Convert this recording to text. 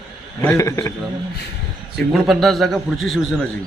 महायुती जिंकणार. 49 जागा पुढची शिवसेना जिंकली.